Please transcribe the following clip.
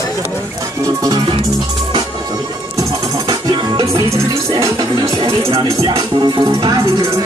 It's the producer.